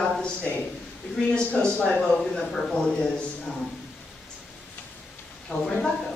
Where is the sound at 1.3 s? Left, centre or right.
Left.